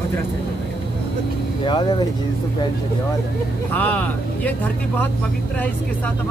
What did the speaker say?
याद है भाई, जीन्स तो पैंट याद है। हाँ, ये धरती बहुत पवित्र है, इसके साथ।